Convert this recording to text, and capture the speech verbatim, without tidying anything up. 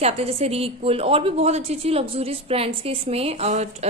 आते हैं, जैसे रीइक्वल और भी बहुत अच्छी अच्छी लग्जूरियस ब्रांड्स के इसमें।